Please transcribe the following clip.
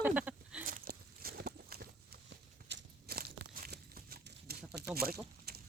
Sa pagto, balik ko.